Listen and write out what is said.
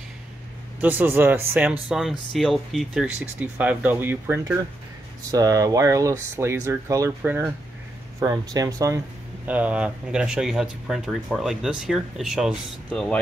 This is a Samsung CLP365W printer. It's a wireless laser color printer from Samsung. I'm going to show you how to print a report like this here. It shows the